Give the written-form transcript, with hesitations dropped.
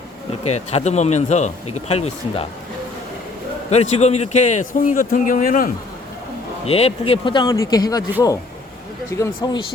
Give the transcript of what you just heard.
이렇게 다듬으면서 이렇게 팔고 있습니다. 그래서 지금 이렇게 송이 같은 경우에는 예쁘게 포장을 이렇게 해가지고 지금 송이.